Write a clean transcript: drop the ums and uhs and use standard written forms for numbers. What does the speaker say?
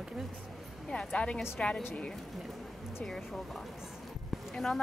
Documents. Yeah, it's adding a strategy to your toolbox. And on